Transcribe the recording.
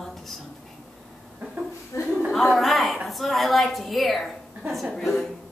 Onto something. All right, that's what I like to hear. Is it really?